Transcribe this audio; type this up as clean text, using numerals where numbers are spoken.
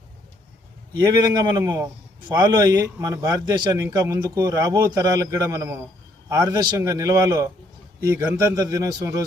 ఏ విధంగా మనము ఫాలో అయ్యి మన భారతదేశాన్ని ఇంకా ముందుకు రాబో తరాలకు కూడా మనము ఆదర్శంగా నిలవాలో ఈ గణతంత్ర దినోత్సవం రోజు.